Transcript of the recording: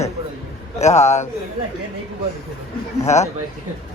એ હા હા.